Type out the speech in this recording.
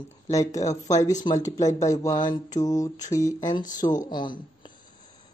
Like 5 is multiplied by 1, 2, 3 and so on.